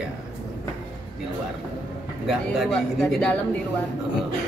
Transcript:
Ya, di luar. Enggak di Di luar, nggak di dalam, di luar.